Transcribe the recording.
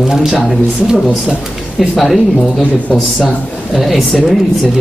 Lanciare questa proposta e fare in modo che possa essere un'iniziativa.